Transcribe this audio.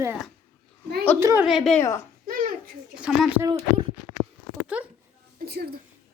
Otur oraya Beyo. Ben oturacağım. Tamam, sen otur. Otur. Oturdum.